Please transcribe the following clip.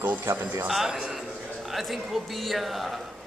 Gold Cup and beyond? I think we'll be.